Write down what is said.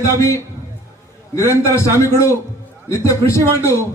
మేధావి, నిరంతర శ్రామికుడు, నిత్య కృషివంతుడు.